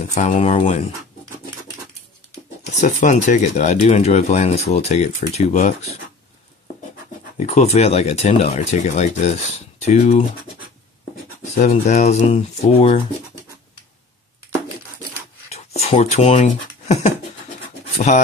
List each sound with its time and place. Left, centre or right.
0.1 s speech: left
2.7 s speech: left
7.3 s speech: left
11.5 s speech: left
15.5 s speech: left